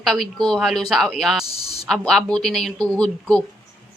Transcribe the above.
Tawid ko, halos abutin na yung tuhod ko.